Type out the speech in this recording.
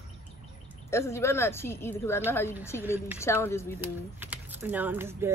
Essence, you better not cheat either, because I know how you be cheating in these challenges we do. No, I'm just good.